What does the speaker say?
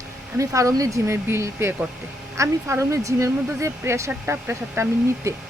আমি পারুমনি জিমের bill pay করতে, আমি পারুমনি জিমের মধ্যে যে প্রেশারটা আমি নিতে।